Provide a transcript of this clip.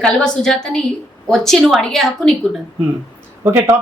కల్వ సుజాతని వచ్చి నువ్వు అడిగే హక్కు నీకున్నది. ఓకే.